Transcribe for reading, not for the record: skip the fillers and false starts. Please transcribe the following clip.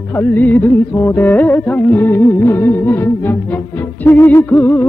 달리던 소대장님 지금.